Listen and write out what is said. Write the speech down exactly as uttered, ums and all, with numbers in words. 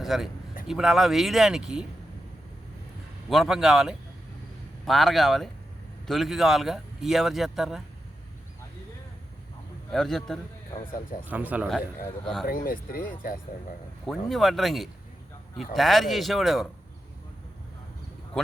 సరే, ఇప్పుడు అలా వేయడానికి గుణపం కావాలి, పార కావాలి, తొలికి కావాలిగా. ఇవి ఎవరు చేస్తారా? ఎవరు చేస్తారు? కంసాలు చేస్తారు. కంసాలు. అది వడ్రంగి మేస్త్రి చేస్తాడు బాగా. కొన్ని వడ్రంగి. ఈ తయారు చేసేవాడు ఎవరు?